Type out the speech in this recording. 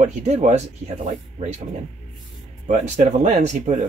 What he did was he had the light rays coming in, but instead of a lens, he put a